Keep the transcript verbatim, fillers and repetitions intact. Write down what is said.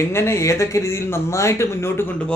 എങ്ങനെ ഏതൊക്കെ രീതിയിൽ നന്നായിട്ട് മുന്നോട്ട് കൊണ്ടുപോകാം.